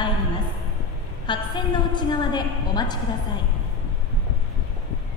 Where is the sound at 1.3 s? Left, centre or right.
Centre.